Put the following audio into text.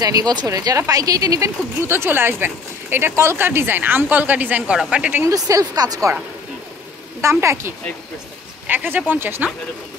এই বছরে যারা পাইকারিতে নেবেন খুব দ্রুত চলে আসবেন। এটা কলকা ডিজাইন, আম কলকা ডিজাইন করা, বাট এটা কিন্তু সেলফ কাজ করা। দামটা কি 1050 না?